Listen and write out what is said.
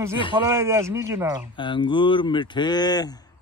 زی خوړلی دی از میګینه. انګور، مټې.